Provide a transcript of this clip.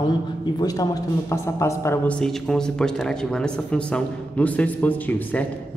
E vou estar mostrando passo a passo para vocês de como você pode estar ativando essa função no seu dispositivo, certo?